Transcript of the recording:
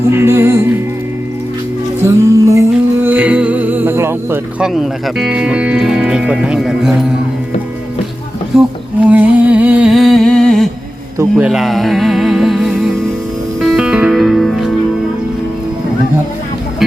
คนเดิม เสมอ นักร้องเปิดคล่องนะครับ มีคนให้เงินด้วย ทุกเว ทุกเวลา นะครับ